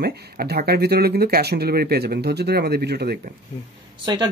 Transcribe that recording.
আর ঢাকার ভিতরে হলে কিন্তু cash on delivery পেয়ে যাবেন। ধৈর্য ধরে আমাদের ভিডিওটা দেখবেন। সো এটা।